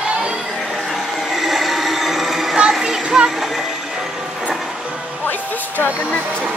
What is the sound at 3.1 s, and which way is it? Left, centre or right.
Music, centre.